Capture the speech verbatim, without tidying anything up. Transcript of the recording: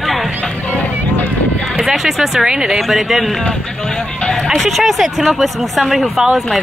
It's actually supposed to rain today, but it didn't. I should try to set Tim up with somebody who follows my